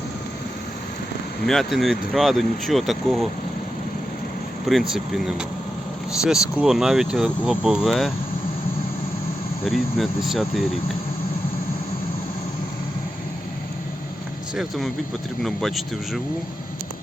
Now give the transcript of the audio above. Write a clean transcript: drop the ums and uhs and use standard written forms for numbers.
М'ятин від граду, нічого такого в принципі нема. Все скло, навіть лобове, рідне, 10-й рік. Цей автомобіль потрібно бачити вживу.